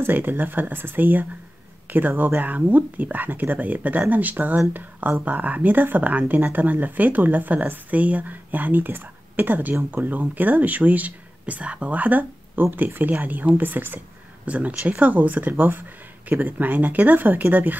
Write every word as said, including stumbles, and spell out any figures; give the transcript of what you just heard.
زائد اللفة الأساسية كده رابع عمود. يبقى إحنا كده بدأنا نشتغل أربع أعمدة، فبقى عندنا تمن لفات واللفة الأساسية يعني تسعة. بتاخديهم كلهم كده بشويش بسحبة واحدة وبتقفلي عليهم بسلسلة. وزي ما انت شايفة غرزة ال puff كبرت معانا كده، فكده.